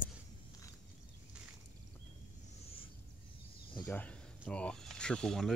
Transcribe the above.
There you go. Oh, triple one.